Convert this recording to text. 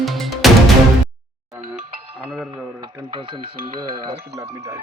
Another ஒரு 10 persons வந்து hospital admit.